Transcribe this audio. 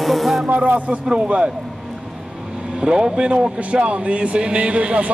Topp 5 Rasmus Broberg. Robin Åkerstrand i sin nybyggda.